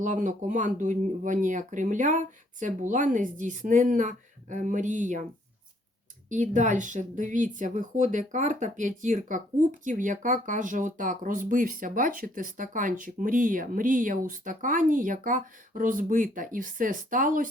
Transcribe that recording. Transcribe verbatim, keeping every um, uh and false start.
Главнокомандування Кремля, це була нездійсненна е, мрія. І далі, дивіться, виходить карта п'ятірка кубків, яка каже отак: розбився, бачите, стаканчик, мрія, мрія у стакані, яка розбита, і все сталося.